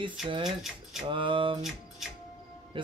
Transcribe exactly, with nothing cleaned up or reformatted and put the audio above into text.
Decent. Um, there's